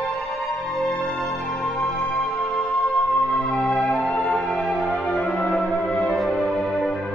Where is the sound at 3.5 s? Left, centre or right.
Left.